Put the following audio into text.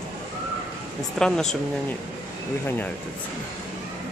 И странно, что меня не выгоняют отсюда.